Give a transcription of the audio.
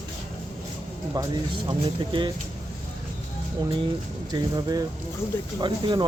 বাড়ির সামনে থেকে উনি যেইভাবে বাড়ি থেকে।